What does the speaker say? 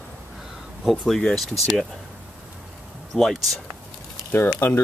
Hopefully you guys can see it. Lights. They're under.